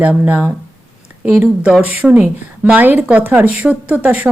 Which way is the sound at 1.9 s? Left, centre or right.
Right.